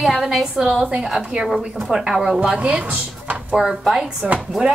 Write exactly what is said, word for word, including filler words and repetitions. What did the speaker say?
We have a nice little thing up here where we can put our luggage or bikes or whatever.